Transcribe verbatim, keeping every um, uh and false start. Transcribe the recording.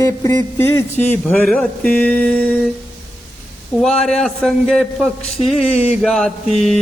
प्रीतीची भरती, वाऱ्या संगे पक्षी गाती.